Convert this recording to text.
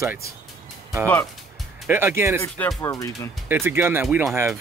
Sights. But again, it's there for a reason. It's a gun that we don't have.